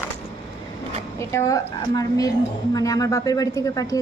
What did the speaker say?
এটাও আমার মেয়ের, মানে আমার বাপের বাড়ি থেকে পাঠিয়ে।